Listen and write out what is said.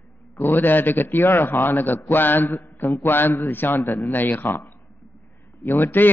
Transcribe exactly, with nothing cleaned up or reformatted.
古代这个第二行那个官字跟官字相等的那一行，因为这。